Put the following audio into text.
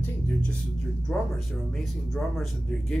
Thing. They're drummers. They're amazing drummers, and their gig.